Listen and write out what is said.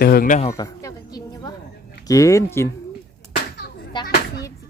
แต่เหิงแล้วเฮาก็ เจ้าก็กินอยู่บ่? กิน กิน. ตักให้ซิม สิ